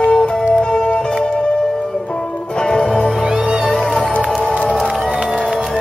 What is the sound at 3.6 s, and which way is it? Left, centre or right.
Music, centre.